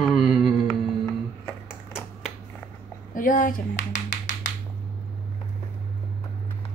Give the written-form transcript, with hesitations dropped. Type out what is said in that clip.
Udah, jangan.